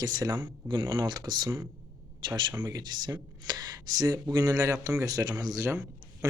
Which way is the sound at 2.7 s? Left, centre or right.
Right.